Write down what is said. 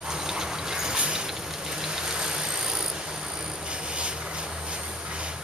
(no speech)